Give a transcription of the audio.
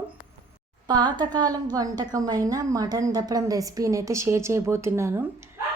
పాతకాలం వంటకమైన మటన్ దప్పడం రెసిపీని అయితే షేర్ చేయబోతున్నాను.